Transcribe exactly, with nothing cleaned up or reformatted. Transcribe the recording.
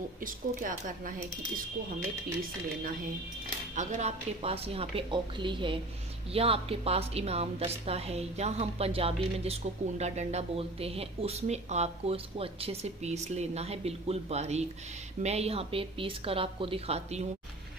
तो इसको क्या करना है कि इसको हमें पीस लेना है। अगर आपके पास यहाँ पे ओखली है या आपके पास इमाम दस्ता है या हम पंजाबी में जिसको कुंडा डंडा बोलते हैं, उसमें आपको इसको अच्छे से पीस लेना है, बिल्कुल बारीक। मैं यहाँ पे पीस कर आपको दिखाती हूँ।